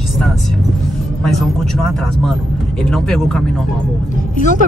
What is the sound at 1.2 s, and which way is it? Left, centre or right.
Speech, centre.